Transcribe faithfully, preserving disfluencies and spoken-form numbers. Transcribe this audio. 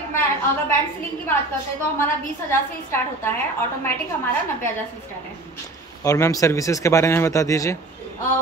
अगर band ceiling की बात करते हैं तो हमारा बीस हज़ार से स्टार्ट होता है, ऑटोमेटिक हमारा नब्बे हज़ार से स्टार्ट है। और मैम सर्विसेज के बारे में बता दीजिए।